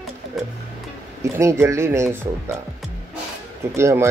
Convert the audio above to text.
इतनी जल्दी नहीं सोता, क्योंकि हमारी।